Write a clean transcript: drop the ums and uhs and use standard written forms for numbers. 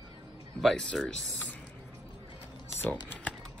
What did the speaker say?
Visors. So.